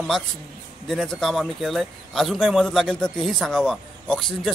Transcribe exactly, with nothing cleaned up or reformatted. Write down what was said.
Mask देण्याचं काम आम्ही केलं आहे. अजून काही मदत लागेल तर तेही सांगावा. ऑक्सिजनच्या.